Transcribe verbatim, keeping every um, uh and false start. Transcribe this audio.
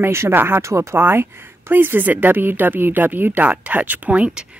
Information about how to apply, please visit w w w dot touchpoint.